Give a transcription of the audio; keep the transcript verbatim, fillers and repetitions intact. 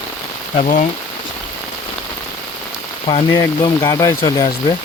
এবং পানি একদম গাডায় চলে আসবে।